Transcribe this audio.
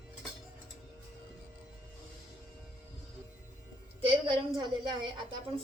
तेल गरम झालेलं आहे. आता आपण